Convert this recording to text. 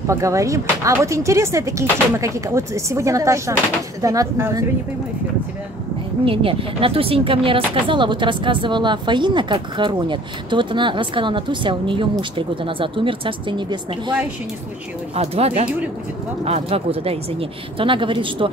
Поговорим. А вот интересные такие темы, какие... Вот сегодня Наташа... Да, а у тебя не прямой эфир, у тебя... Не, Натусенька мне рассказала, вот рассказывала Фаина, как хоронят, то вот она рассказала Натуся, у нее муж 3 года назад умер, Царствие Небесное. Два еще не случилось. А, два, да? В июле будет 2 года. А, 2 года, да, извини. То она говорит, что